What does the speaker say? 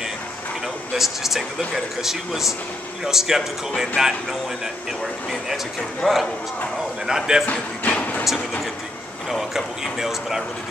You know, let's just take a look at it, because she was, you know, skeptical and not knowing that or being educated about what was going on. And I definitely didn't. I took a look at the, you know, a couple emails, but I really